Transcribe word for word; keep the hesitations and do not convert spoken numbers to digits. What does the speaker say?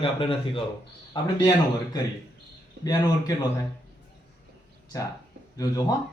આપણે નથી કરવો, આપણે બે નો વર્ગ કરીએ. બે નો વર્ગ કેટલો થાય? ચાર. જોજો હો.